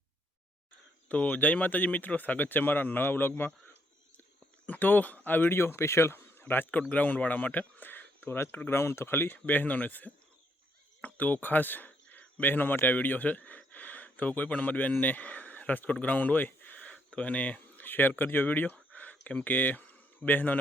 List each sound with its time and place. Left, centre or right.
1.0 s speech: left
4.6 s speech: left
5.5 s speech: left
6.9 s speech: left
8.8 s speech: left
11.9 s cricket: left
12.8 s speech: left
16.8 s a sound: left
18.2 s speech: left
19.5 s speech: left